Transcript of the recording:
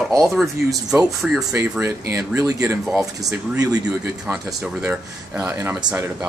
All the reviews, vote for your favorite, and really get involved because they really do a good contest over there, and I'm excited about.